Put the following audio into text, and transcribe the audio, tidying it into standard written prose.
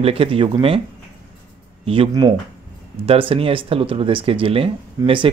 निम्नलिखित युग्मों दर्शनीय स्थल उत्तर प्रदेश के जिले में से।